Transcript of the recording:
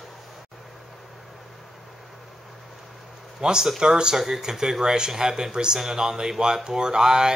Once the third circuit configuration had been presented on the whiteboard, I